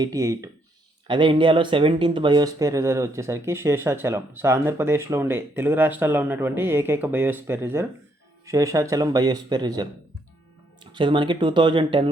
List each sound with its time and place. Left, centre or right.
0.0 s speech: centre
10.9 s speech: centre